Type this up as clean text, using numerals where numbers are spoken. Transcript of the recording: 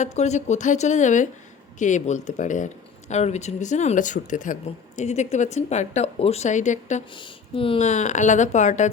হঠাৎ করে যে কোথায় চলে যাবে কে বলতে পারে। আর আর ওর পিছন পিছন আমরা ছুটতে থাকবো। এই যে দেখতে পাচ্ছেন পার্কটা, ওর সাইডে একটা আলাদা পার্ট আছে।